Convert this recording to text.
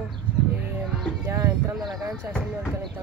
Ya entrando a la cancha, haciendo el calentamiento.